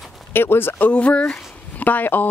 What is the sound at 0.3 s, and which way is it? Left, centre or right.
Speech, left.